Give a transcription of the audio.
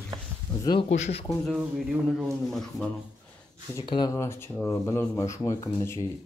زه کوشش کوم زه ویډیو نه جوړوم د ماشومانو، چې کله هغه بله ورځ ماشوم وایي کوم نه چې.